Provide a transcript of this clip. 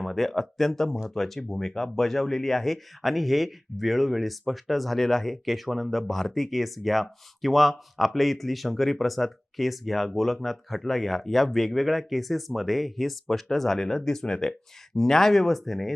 मध्ये अत्यंत महत्त्वाची भूमिका बजावलेली आहे आणि हे वेळोवेळी स्पष्ट झालेलं आहे. केशवानंद भारती केस घ्या किंवा आपल्या इथली शंकरी प्रसाद केस घ्या, गोलकनाथ खटला घ्या, या वेगवेगळ्या केसेसमध्ये हे स्पष्ट झालेलं दिसून येते. न्यायव्यवस्थेने.